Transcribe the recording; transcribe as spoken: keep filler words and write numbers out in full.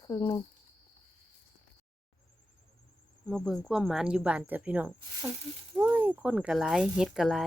ครึ่งหนึ่ง มาเบิ่งความหมานอยู่บ้านจ้ะพี่น้อง โอ้ยคนก็หลายเฮ็ดก็หลาย